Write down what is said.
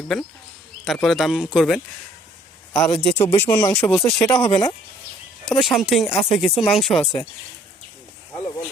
রাখবেন, তারপরে দাম করবেন। আর যে 24 মণ মাংস বলছে সেটা হবে না, তবে সামথিং আছে, কিছু মাংস আছে।